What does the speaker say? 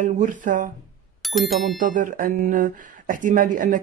الورثة، كنت منتظر أن احتمال أنك.